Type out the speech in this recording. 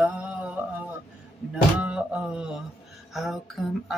No, no, how come